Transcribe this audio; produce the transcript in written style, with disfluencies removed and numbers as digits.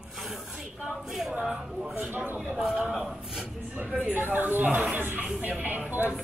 还有最高规格5颗。香港受到的海葵台风。